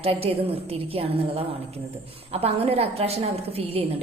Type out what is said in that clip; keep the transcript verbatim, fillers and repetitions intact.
Attract ചെയ്ത് നിർത്തിയിരിക്കുകയാണെന്നുള്ളതാണ് കാണിക്കുന്നത്. അപ്പോൾ അങ്ങനെ ഒരു അട്രാക്ഷൻ അവർക്ക് ഫീൽ ചെയ്യുന്നുണ്ട്.